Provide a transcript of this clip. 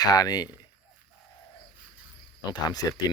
คานี่ ต้องถามเสียติน